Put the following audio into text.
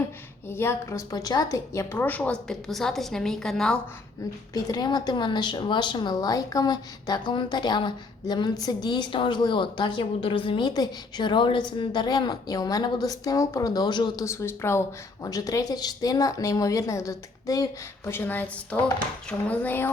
Як розпочати, я прошу вас підписатись на мій канал, підтримати мене вашими лайками та коментарями. Для мене це дійсно важливо. Так я буду розуміти, що роблю це не даремно, і у мене буде стимул продовжувати свою справу. Отже, третя частина неймовірних детективів починається з того, що ми знайомимося.